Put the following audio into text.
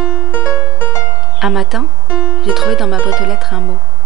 Un matin, j'ai trouvé dans ma boîte aux lettres un mot.